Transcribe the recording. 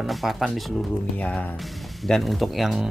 Penempatan di seluruh dunia. Dan untuk yang